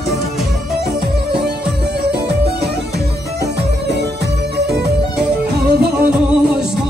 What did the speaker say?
(no speech)